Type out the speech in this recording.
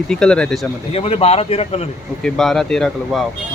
किती कलर आहे त्याच्यामध्ये? त्याच्यामध्ये 12-13 कलर आहे. Okay, 12-13 colour. Wow.